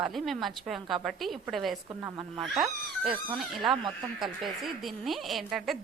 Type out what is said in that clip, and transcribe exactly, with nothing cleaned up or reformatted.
మేము మర్చిపోయాం కాబట్టి ఇప్పుడే వేసుకున్నాం అనమాట. వేసుకొని ఇలా మొత్తం కలిపేసి దీన్ని ఏంటంటే.